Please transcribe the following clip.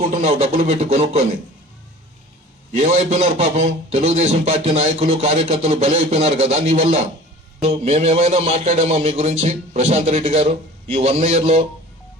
ఉంటున్నావు డబ్బులు పెట్టి కొనుక్కొని. ఏమైపోయినారు పాపం తెలుగుదేశం పార్టీ నాయకులు, కార్యకర్తలు బలి అయిపోయినారు కదా నీ వల్ల. మేమేమైనా మాట్లాడామా మీ గురించి ప్రశాంత్ రెడ్డి గారు ఈ 1 ఇయర్ లో?